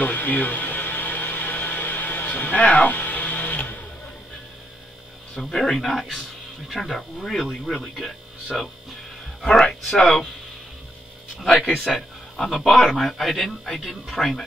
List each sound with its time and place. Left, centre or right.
0.0 s a sound: left
5.3 s speech: centre
11.9 s speech: centre